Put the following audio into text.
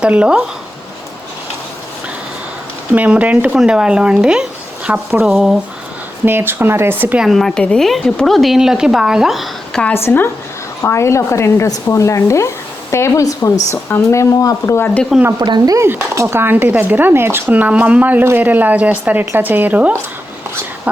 లో మేము రెంట్కు ఉండేవాళ్ళం అండి. అప్పుడు నేర్చుకున్న రెసిపీ అన్నమాట ఇది. ఇప్పుడు దీనిలోకి బాగా కాసిన ఆయిల్ ఒక 2 స్పూన్లు అండి, టేబుల్ స్పూన్స్. మేము అప్పుడు అద్దెకున్నప్పుడు అండి ఒక ఆంటీ దగ్గర నేర్చుకున్నాం. మమ్మల్ని వేరేలాగా చేస్తారు, ఇట్లా చేయరు.